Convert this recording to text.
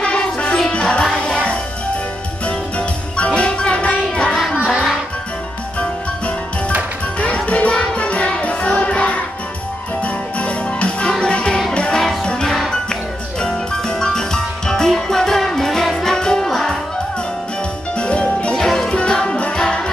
Sí que balla, és el rei de l'envelat. Després la canalla sobre, sobre aquest reflexionat. I quan remenes la cua, és tothom.